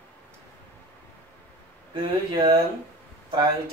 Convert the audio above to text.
គឺយើងត្រូវ។